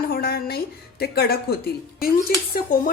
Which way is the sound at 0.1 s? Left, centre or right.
Left.